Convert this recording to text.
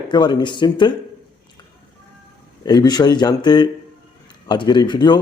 একেবারে নিশ্চিন্তে। এই বিষয়ে জানতে আজকের এই ভিডিও।